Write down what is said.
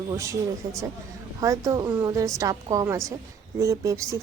বসিয়ে রেখেছে, হয়তো ওদের স্টাফ কম আছে। এদিকে পেপসি।